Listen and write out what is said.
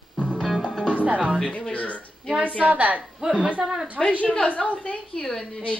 What was that on? It was just, Yeah, I saw that. What was that on a talk show? But he goes, oh, thank you, and then